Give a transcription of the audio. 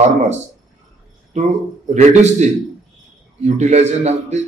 Farmers to reduce the utilization of the